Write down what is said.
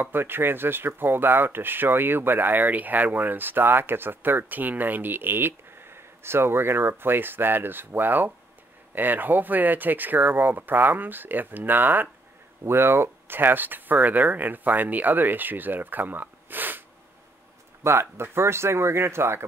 Output transistor pulled out to show you, but I already had one in stock. It's a 1398, so we're going to replace that as well. And hopefully that takes care of all the problems. If not, we'll test further and find the other issues that have come up. But the first thing we're going to talk